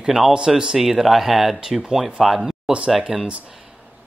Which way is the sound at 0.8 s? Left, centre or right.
Centre.